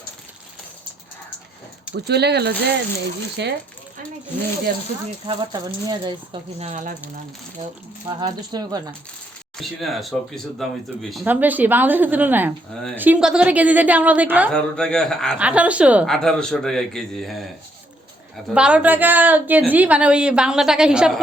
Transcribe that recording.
ও চলে গেল যে এই যে সে নিয়ে যে আমি কিছু খাবার টাবার নিয়ে যাই, ককি না লাগবো না, হ্যাঁ দুষ্টমি করে না। বেশি না, সব কিছুর দামই তো বেশি। দাম বেশি বাংলাদেশের তুলনায়। হ্যাঁ। শিম কত করে কেজি যেটা আমরা দেখলাম? 18 টাকা। 1800। 1800 টাকা কেজি, হ্যাঁ। 12 টাকা কেজি, মানে ওই বাংলা টাকা হিসাব।